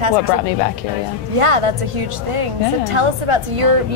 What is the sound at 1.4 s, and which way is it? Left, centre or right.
A woman's voice, right.